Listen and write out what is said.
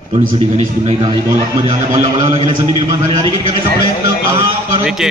दोन्हीसाठी गणेश पुन्हा एकदा ही बॉल आतमध्ये आला, बॉल वळवला गेला, संधी निर्माण झाली, विकेट करण्याचा प्रयत्न. विकेट.